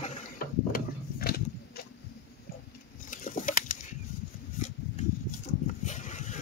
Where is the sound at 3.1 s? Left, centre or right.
Left.